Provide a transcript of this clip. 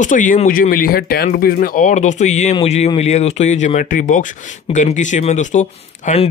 दोस्तों ये मुझे मिली है 10 रुपीज़ में। और दोस्तों ये मुझे मिली है दोस्तों ये geometry box gun की शेप में दोस्तों।